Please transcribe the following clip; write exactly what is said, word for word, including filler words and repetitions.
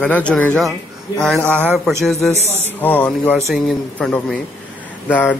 Ganesh Juneja, and I have purchased this horn you are seeing in front of me. That.